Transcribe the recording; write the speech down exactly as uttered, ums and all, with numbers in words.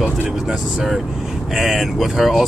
Felt that it was necessary, and with her also.